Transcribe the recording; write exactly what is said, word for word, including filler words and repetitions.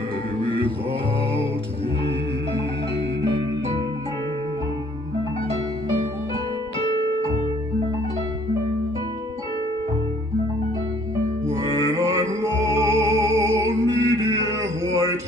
Without thee? When I'm lonely, dear white.